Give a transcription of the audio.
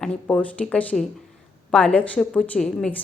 आणि पौष्टिक अशी पालक शेपूची मिक्स.